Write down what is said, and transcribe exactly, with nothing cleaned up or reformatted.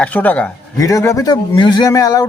একশো টাকা। ভিডিওগ্রাফি তো মিউজিয়ামে অ্যালাউড।